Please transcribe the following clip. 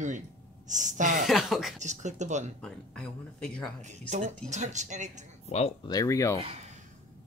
Stop. Okay. Just click the button. Fine. I want to figure out how to use the Don't touch anything. Well, there we go.